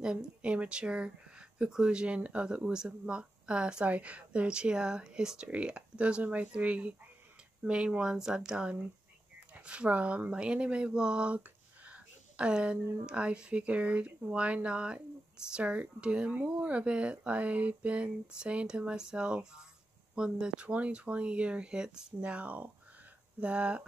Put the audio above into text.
And amateur conclusion of the Uchiha history. Those are my three main ones I've done from my anime vlog, and I figured why not start doing more of it. I've been saying to myself when the 2020 year hits now that